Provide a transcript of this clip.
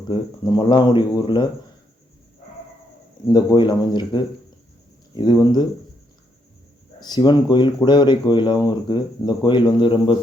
அந்த மல்லாங்குடி ஊரில் இந்த கோயில் அமைஞ்சிருக்கு. இது வந்து சிவன் கோயில், குடைவரை கோயிலாகவும் இருக்குது. இந்த கோயில் வந்து ரொம்ப.